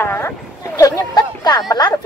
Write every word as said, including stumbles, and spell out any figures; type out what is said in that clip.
Thế nhưng tất cả mặt lát ở phía.